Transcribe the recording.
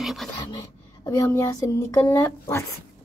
नहीं पता हमें। अभी हम यहाँ से निकलना है बस।